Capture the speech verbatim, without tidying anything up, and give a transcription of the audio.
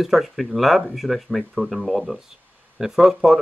Structure Prediction Lab, you should actually make protein models. In the first part.